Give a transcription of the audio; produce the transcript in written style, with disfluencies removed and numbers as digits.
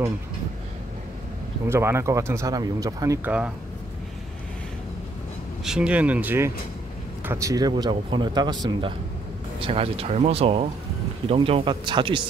좀 용접 안 할 것 같은 사람이 용접하니까 신기했는지 같이 일해보자고 번호를 따갔습니다. 제가 아직 젊어서 이런 경우가 자주 있어요.